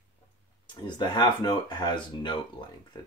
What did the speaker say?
is the half note has note length.